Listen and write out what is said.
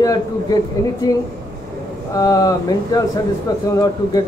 To get anything, mental satisfaction or to get.